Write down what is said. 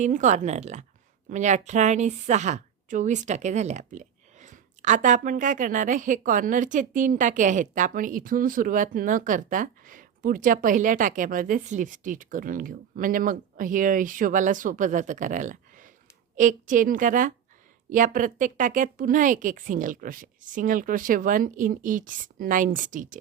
तीन कॉर्नरला, म्हणजे 18 आणि 6, 24 टाके झाले आपले. आता आपण काय करणार आहे, हे कॉर्नरचे तीन टाके आहेत, तर आपण इथून सुरुवात न करता पुढच्या पहिल्या टाक्यामध्ये स्लिप स्टिच करून घेऊ, म्हणजे मग हे हिशोबाला सोपं जातं करायला. एक चेन करा. या प्रत्येक टाक्यात पुन्हा एक एक single crochet, single crochet one in each nine stitches.